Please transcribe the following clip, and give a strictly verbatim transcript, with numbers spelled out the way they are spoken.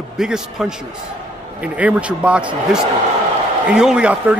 Biggest punchers in amateur boxing history, and you only got thirty.